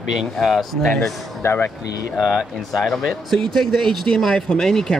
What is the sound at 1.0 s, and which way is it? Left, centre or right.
Speech, left.